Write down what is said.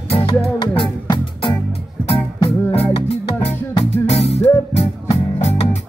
Sheriff, but I did not shoot to deputy.